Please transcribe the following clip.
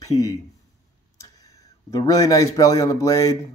With a really nice belly on the blade.